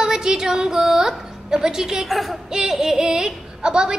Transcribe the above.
Babaji Jungkook, Abaji cake, Ababa.